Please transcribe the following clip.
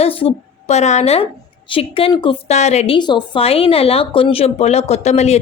சூப்பரான chicken குஃப்தா ready. So ஃபைனலாக கொஞ்சம் போல் கொத்தமல்லியை